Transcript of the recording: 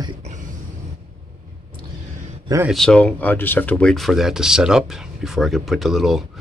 Alright, so I'll just have to wait for that to set up before I could put the little